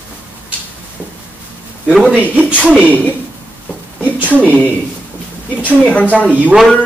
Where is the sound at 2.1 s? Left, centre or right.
Centre.